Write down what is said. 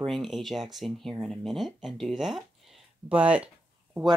Bring Ajax in here in a minute and do that. But what